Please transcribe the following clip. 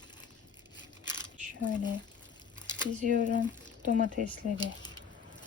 Şöyle diziyorum domatesleri.